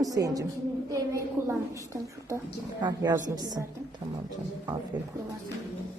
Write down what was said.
Hüseyin'cim? DM'yi kullanmıştım şurada. Hah, yazmışsın. Tamam canım. Aferin. Kurumasın.